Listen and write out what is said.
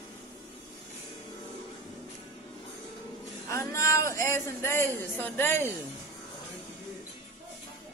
I'm now asking Deja. So Deja.